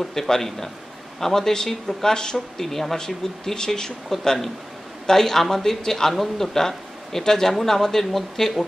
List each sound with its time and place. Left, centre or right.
0.0 s a man's voice: centre; by 2.6 s left
2.6 s speech: centre
3.5 s speech: left
6.1 s speech: centre